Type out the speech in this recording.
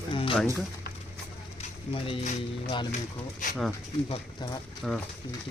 ఇంకా మరి వాల్మీకు భక్త.